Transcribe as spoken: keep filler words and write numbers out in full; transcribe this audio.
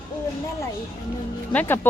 เออนั่นแหละอีกอันหนึ่ง แม่กระโป.